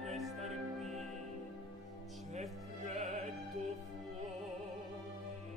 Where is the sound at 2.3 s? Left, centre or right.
Centre.